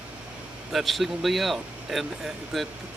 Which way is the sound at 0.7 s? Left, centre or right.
Centre.